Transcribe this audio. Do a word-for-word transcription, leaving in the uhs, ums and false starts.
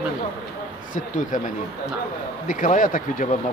ستة وثمانين. نعم. ذكرياتك في جبل.